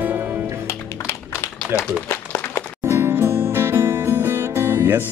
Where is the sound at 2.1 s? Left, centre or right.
Left.